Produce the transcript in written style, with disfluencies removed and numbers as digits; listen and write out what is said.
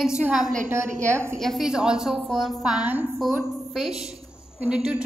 Next you have letter F. F is also for fan, foot, fish. You need to